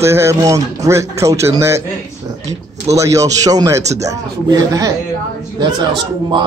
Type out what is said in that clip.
They have on grit, coach, and that look like y'all shown that today. That's what we had to have. That's our school motto.